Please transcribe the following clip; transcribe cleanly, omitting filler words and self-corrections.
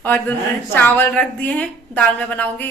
और दोनों ने चावल रख दिए हैं, दाल मैं बनाऊंगी।